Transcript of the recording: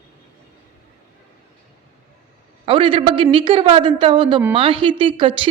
ಅವರು ಇದ್ರ ಬಗ್ಗೆ ನಿಖರವಾದಂತಹ ಒಂದು ಮಾಹಿತಿ ಖಚಿತ.